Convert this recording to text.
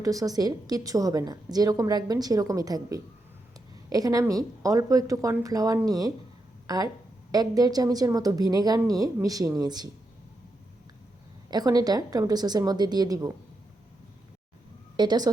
সসের কিচ্ছু হবে না, যেরকম রাখবেন সেরকমই থাকবে। এখানে আমি অল্প একটু কর্নফ্লাওয়ার নিয়ে আর 1-1.5 চামচের মতো ভিনেগার নিয়ে মিশিয়ে নিয়েছি। এখন এটা টমেটো সসের মধ্যে দিয়ে দিব। এটা।